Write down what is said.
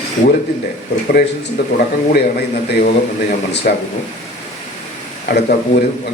പൂരത്തിന്റെ പ്രിപ്പറേഷൻസിന്റെ തുടക്കം കൂടിയാണ് ഇന്നത്തെ യോഗം എന്ന് ഞാൻ മനസ്സിലാക്കുന്നു. അടുത്ത പൂരം.